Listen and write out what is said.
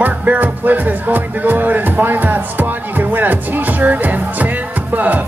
Mark Barrowcliffe is going to go out and find that spot. You can win a t-shirt and $10.